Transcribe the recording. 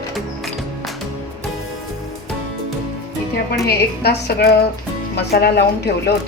इथे आपण हे 1 तास सगळं मसाला लावून ठेवलं होतं.